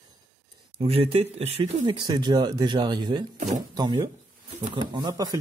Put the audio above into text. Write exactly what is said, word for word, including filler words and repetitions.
Donc j'ai été, je suis étonné que c'est déjà, déjà arrivé. Bon, tant mieux. Donc on n'a pas fait le